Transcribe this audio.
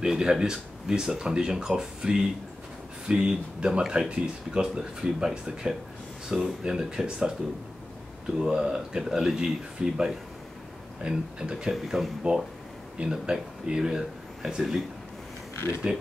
They have this condition called flea dermatitis, because the flea bites the cat. So then the cat starts to get allergy, flea bite, and the cat becomes bald in the back area, has a leak. They